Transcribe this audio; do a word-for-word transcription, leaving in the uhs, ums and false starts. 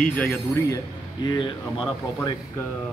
है या दूरी है, ये हमारा प्रॉपर एक।